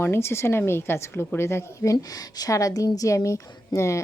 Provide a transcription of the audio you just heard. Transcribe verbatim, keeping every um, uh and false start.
Morning সেশনে আমি এই কাজগুলো করে থাকি। ইভেন সারাদিন যে আমি।